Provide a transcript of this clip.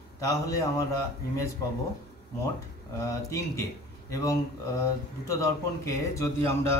তাহলে আমরা ইমেজ পাবো মোট তিনটে। এবং দুটো দর্পণকে যদি আমরা